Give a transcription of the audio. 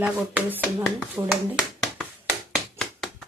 ఇలా కొట్టేస్తున్నాను చూడండి.